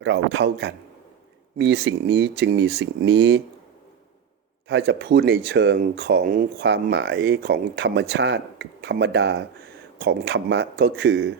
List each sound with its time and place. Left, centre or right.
0.0 s speech: right
4.7 s speech: right